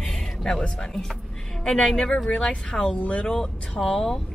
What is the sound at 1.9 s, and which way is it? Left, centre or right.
Speech, left.